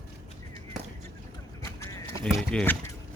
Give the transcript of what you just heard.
예, 예.